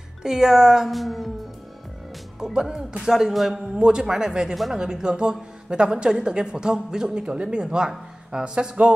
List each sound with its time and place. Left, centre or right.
0.2 s speech: centre
2.4 s a man's voice: centre
3.7 s speech: centre
4.6 s a man's voice: centre
4.8 s speech: centre